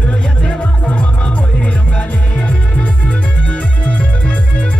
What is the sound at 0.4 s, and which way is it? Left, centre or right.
Music, centre.